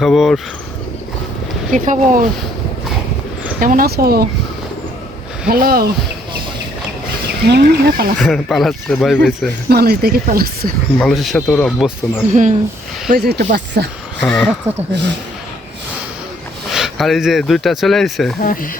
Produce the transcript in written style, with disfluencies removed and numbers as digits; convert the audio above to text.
খবর? কি খবর, কেমন আছো? ভালো? হ্যাঁ, পালাচ্ছে। পালাচ্ছে, ভয় পেয়েছে। মানুষ দেখে পালাচ্ছে। মানুষের সাথে ওরা অভ্যস্ত না। ওই যে একটা বাচ্চা। হ্যাঁ। বাচ্চাটা। আর এই যে দুইটা চলে এসেছে। হ্যাঁ।